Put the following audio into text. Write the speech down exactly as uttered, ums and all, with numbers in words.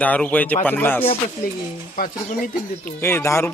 दहा रुपयाचे पन्नास. पाच रुपये बसले की पाच रुपये मी तिला देतो. ए, दहा रुपये.